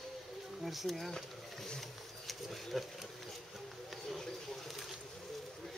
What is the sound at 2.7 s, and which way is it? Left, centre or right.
Speech, centre.